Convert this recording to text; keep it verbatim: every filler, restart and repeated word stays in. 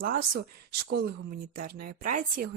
Класу школи гуманітарної праці.